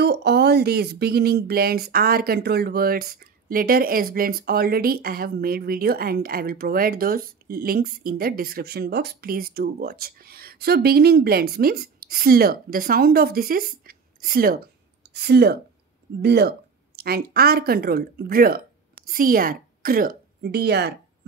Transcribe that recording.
All these beginning blends, R controlled words, letter S blends, already I have made video and I will provide those links in the description box. Please do watch. So beginning blends means slur. The sound of this is slur, slur, blur, and R controlled, br, CR, cr, DR,